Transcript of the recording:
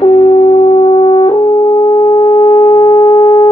(no speech)